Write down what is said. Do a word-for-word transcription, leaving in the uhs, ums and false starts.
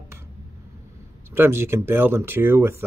Sometimes you can build them too with